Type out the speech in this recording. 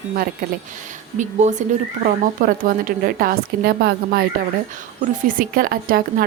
മറക്കല്ലേ. ബിഗ് ബോസിന്റെ ഒരു പ്രൊമോ പുറത്ത് വന്നിട്ടുണ്ട്. ടാസ്കിന്റെ ഭാഗമായിട്ട് അവിടെ ഒരു ഫിസിക്കൽ അറ്റാക്ക്.